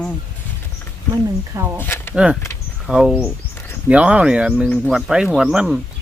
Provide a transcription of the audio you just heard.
มานึ่งข้าว เออ ข้าวเหนียวเฮาเนี่ย นึ่งหวดไผหวดมัน